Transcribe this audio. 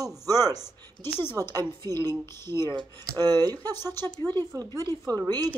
Worth. This is what I'm feeling here. You have such a beautiful, beautiful reading.